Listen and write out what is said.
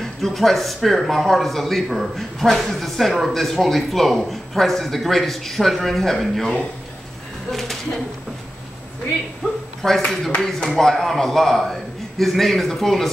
Through Christ's spirit, my heart is a leaper. Christ is the center of this holy flow. Christ is the greatest treasure in heaven, yo. Sweet. Christ is the reason why I'm alive. His name is the fullness.